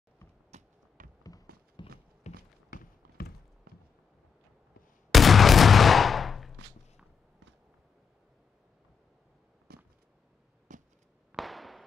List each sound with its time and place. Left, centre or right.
1.8 s clip-clop: left
5.1 s gunshot: centre
11.3 s firecracker: centre